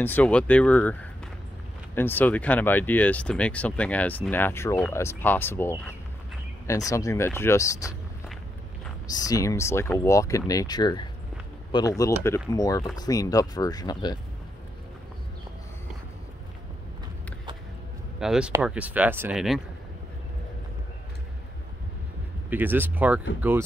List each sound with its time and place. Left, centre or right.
0.0 s speech: centre
2.0 s speech: centre
6.9 s speech: centre
9.0 s speech: centre
18.2 s speech: centre
22.5 s speech: centre